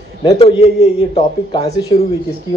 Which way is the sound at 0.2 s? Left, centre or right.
Left.